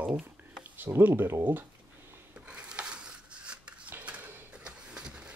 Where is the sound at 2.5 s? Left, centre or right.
Right.